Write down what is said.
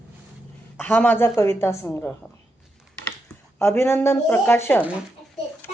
हा माझा कविता संग्रह. अभिनंदन प्रकाशन.